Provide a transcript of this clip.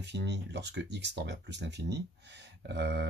L'infini lorsque x tend vers plus l'infini.